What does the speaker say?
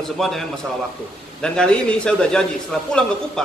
Semua dengan masalah waktu. Dan kali ini saya udah janji setelah pulang ke Kupang.